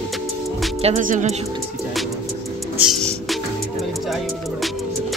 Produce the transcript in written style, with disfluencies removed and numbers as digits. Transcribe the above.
कैसा चल रहा है शूट? मेरी चाय भी।